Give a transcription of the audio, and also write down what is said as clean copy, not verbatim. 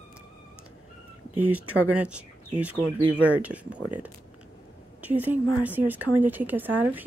These Dragonets, he's going to be very disappointed. Do you think Morrowseer is coming to take us out of